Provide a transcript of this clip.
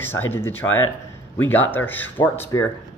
Excited to try it. We got their Schwarzbier.